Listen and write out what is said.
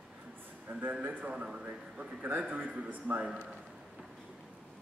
And then later on I was like, okay, can I do it with a smile?